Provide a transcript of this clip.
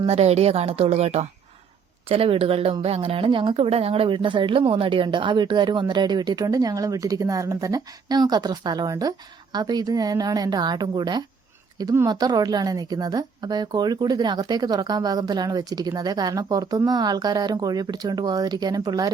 1.5 അടിയേ കാണത്തുള്ളൂ കേട്ടോ. ചില വീടുകളുടെ മുമ്പേ അങ്ങനെയാണ്. ഞങ്ങൾക്കിവിടെ ഞങ്ങളുടെ വീടിന്റെ സൈഡിൽ 3 അടിയുണ്ട്. ആ വീട്ടുകാരും 1.5 അടി വിട്ടിട്ടുണ്ട്. ഞങ്ങളും വിട്ടിരിക്കുന്ന കാരണം തന്നെ ഞങ്ങൾക്ക് അത്ര സ്ഥലമുണ്ട്. അപ്പോൾ ഇത് ഞാനാണ് എന്റെ ആടും കൂടെ. ഇതും മൊത്തം റോഡിലാണ് നിൽക്കുന്നത്. അപ്പോൾ കോഴിക്കൂട് ഇതിനകത്തേക്ക് തുറക്കാൻ പാകത്തിലാണ് വെച്ചിരിക്കുന്നത്. കാരണം പുറത്തുനിന്ന് ആൾക്കാരും കോഴിയെ പിടിച്ചുകൊണ്ട് പോകാതിരിക്കാനും പിള്ളേർ.